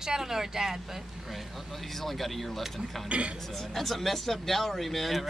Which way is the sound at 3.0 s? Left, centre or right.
Right.